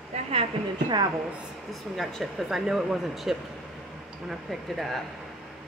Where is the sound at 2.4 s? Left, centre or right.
Centre.